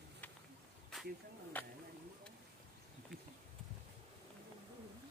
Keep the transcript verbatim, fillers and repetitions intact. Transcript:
Kêu sớm hơn là lên.